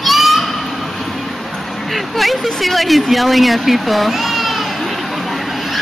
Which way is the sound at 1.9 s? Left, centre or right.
Centre.